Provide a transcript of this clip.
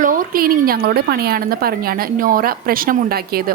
Floor cleaning ഞങ്ങളുടെ പണിയാണെന്ന് പറഞ്ഞാണ് നോറ പ്രശ്നമുണ്ടാക്കിയത്.